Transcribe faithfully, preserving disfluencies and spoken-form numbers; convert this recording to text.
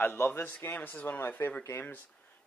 I love this game. This is one of my favorite games.